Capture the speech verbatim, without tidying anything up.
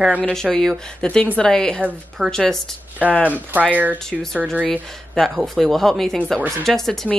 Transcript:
I'm gonna show you the things that I have purchased um, prior to surgery that hopefully will help me, things that were suggested to me.